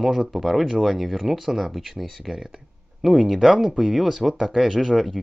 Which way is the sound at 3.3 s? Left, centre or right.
Centre.